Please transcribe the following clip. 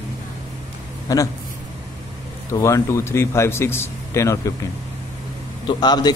है ना। तो 1 2 3 5 6 10 और 15। तो आप देख।